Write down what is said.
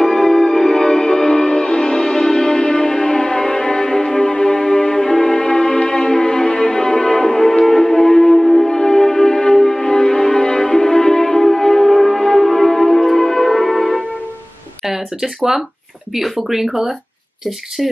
So disc 1, beautiful green colour. Disc 2.